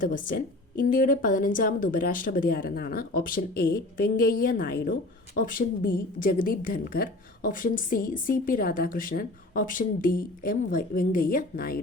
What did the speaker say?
Question, ഇന്ത്യയുടെ 15-ാമത് ഉപരാഷ്ട്രപതി ആരെന്നാണ്? Option A Venkaiah Naidu, option B Jagdeep Dhankhar, option C CP Radhakrishnan, option D M Venkaiah Naidu.